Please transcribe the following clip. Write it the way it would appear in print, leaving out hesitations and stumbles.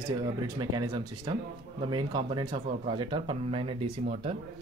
Bridge mechanism system. The main components of our project are permanent magnet DC motor,